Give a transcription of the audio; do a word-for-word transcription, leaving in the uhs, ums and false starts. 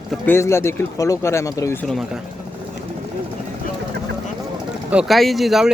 तर पेजला देखील फॉलो कराय मात्र विसरू नका. अ, काय जी जावळे.